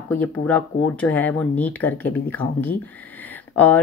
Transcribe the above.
आपको ये पूरा कोट जो है वो नीट करके भी दिखाऊंगी। और।